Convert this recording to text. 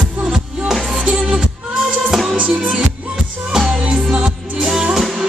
Sun on your skin. I just want you to let your heart loose, my dear.